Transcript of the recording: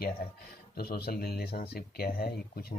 क्या है? तो सोशल रिलेशनशिप क्या है, ये कुछ।